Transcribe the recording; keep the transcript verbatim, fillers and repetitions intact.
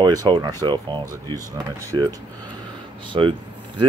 Always holding our cell phones and using them and shit. So this.